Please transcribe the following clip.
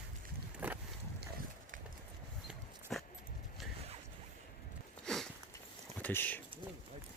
Ateş.